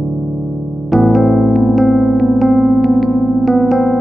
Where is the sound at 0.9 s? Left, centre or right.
Centre.